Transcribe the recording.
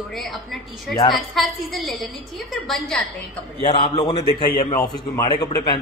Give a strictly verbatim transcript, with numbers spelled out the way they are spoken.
जोड़े अपना T shirt यार- हर, हर सीजन ले लेनी चाहिए, फिर बन जाते हैं कपड़े। यार, आप लोगों ने देखा ही है, मैं ऑफिस में माड़े कपड़े पहन।